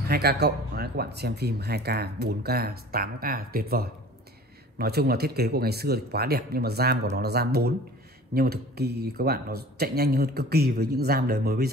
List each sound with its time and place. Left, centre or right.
0.1 s speech: right